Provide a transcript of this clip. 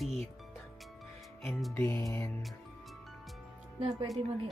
And then, Na pwede maging